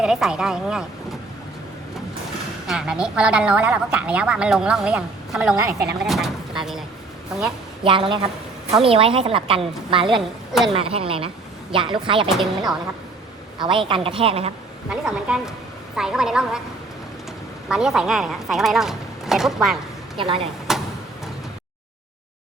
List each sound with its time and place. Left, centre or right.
0.0 s a woman's voice: centre
2.6 s a woman's voice: centre
7.9 s a woman's voice: right
13.6 s a woman's voice: right
14.8 s a woman's voice: centre
17.7 s a woman's voice: centre
20.1 s a woman's voice: right
20.7 s a sound: centre